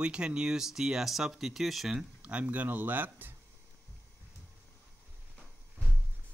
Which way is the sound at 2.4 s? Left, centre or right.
Right.